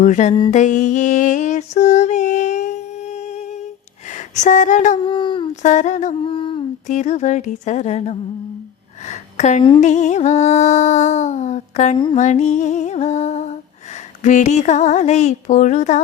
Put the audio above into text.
குழந்தை இயேசுவே சரணம் சரணம் திருவடி சரணம். கண்ணே வா கண்மணியே வா விடிகாலை பொழுதா.